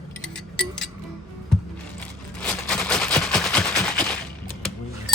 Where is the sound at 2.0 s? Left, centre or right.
Centre.